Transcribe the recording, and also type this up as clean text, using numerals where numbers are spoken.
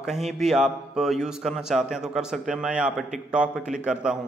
कहीं भी आप यूज़ करना चाहते हैं तो कर सकते हैं। मैं यहाँ पे टिकटॉक पे क्लिक करता हूँ।